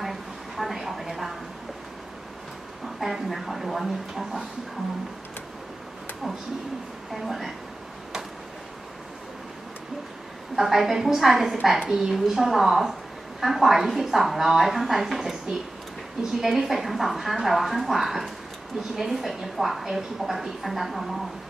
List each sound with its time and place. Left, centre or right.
0.0 s a sound: centre
3.0 s speech: centre
7.1 s speech: centre
10.5 s a woman's voice: centre
11.8 s a woman's voice: centre
16.3 s speech: centre